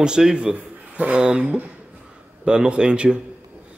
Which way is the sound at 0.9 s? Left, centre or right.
Right.